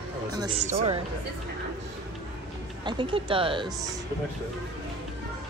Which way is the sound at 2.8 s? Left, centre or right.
Centre.